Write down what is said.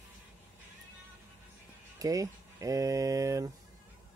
Okay, and